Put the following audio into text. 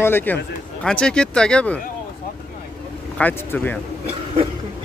Alaykum. Qancha ketdi aka bu? Qaytibdi bu ham.